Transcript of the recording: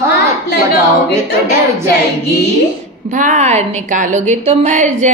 हाथ लगाओगे तो डर जाएगी, बाहर निकालोगे तो मर जाएगी।